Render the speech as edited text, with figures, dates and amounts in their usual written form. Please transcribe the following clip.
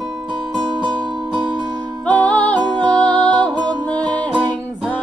For auld lang syne.